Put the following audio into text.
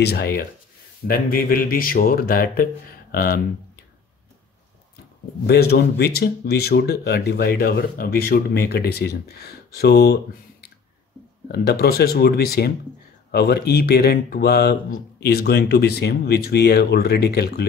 Is higher. Then we will be sure that based on which we should we should make a decision. So the process would be same. Our E parent is going to be same, which we have already calculated.